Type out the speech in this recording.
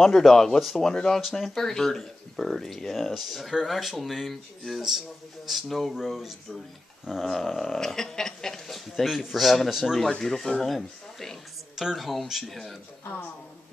Wonder Dog. What's the Wonder Dog's name? Birdie. Birdie. Birdie, yes. Her actual name is Snow Rose Birdie. Thank you for having us into your beautiful home. Thanks. Third home she had. Oh.